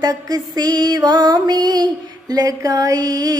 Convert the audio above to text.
तक सेवा में लगाई।